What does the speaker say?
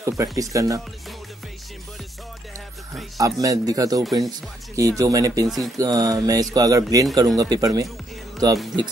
को प्रैक्टिस करना। अब मैं दिखाता हूँ फ्रेंड्स कि जो मैंने पेंसिल, मैं इसको अगर ब्लेंड करूँगा पेपर में तो आप देख।